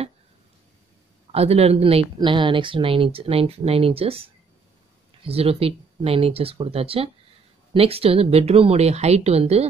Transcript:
அதுலேருந்து next 9 inch, 9 inches, 0 feet 9 inches கொடுத்தாச்சு. Next வந்து பெட்ரூமுடைய ஹைட் வந்து.